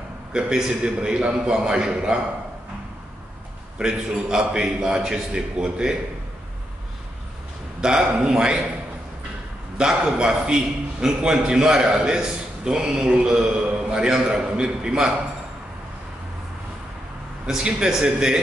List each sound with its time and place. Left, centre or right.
0.3 s a man's voice: centre
3.7 s a man's voice: centre
7.8 s a man's voice: centre
9.8 s a man's voice: centre
17.5 s a man's voice: centre